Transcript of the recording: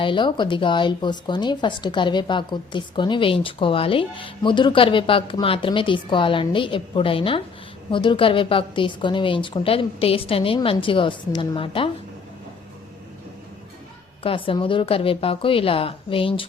ఆయిల్లో కొద్దిగా ఆయిల్ పోసుకొని ఫస్ట్ కరివేపాకు తీసుకొని వేయించుకోవాలి. ముదురు కరివేపాకు మాత్రమే తీసుకోవాలండి ఎప్పుడైనా. ముదురు కరివేపాకు తీసుకొని వేయించుకుంటే అది టేస్ట్ అనేది మంచిగా వస్తుందన్నమాట. కాస్త ముదురు కరివేపాకు ఇలా వేయించుకోవాలి.